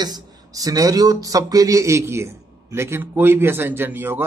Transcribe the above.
Scenario सबके लिए एक ही है, लेकिन कोई भी ऐसा इंजन नहीं होगा।